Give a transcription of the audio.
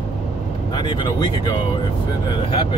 Not even a week ago, if it had happened.